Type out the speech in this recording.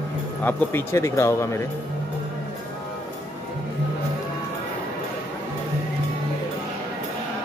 आपको पीछे दिख रहा होगा मेरे।